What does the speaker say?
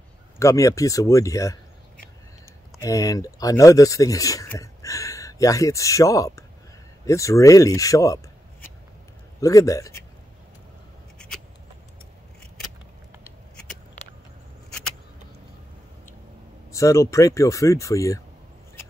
Got me a piece of wood here, and I know this thing is, yeah, it's sharp. It's really sharp. Look at that. So it'll prep your food for you.